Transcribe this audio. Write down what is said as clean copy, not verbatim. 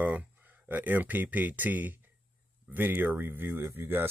A MPPT video review if you guys